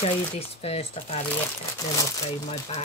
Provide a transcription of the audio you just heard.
Show you this first off Arietta, then I'll show you my bag.